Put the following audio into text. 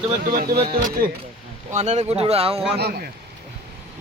வெட்டு வெட்டு வெட்டு வெட்டு. அண்ணனை கூட்டி விடு அவன்.